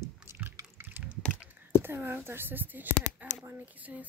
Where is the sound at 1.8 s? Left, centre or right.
Right.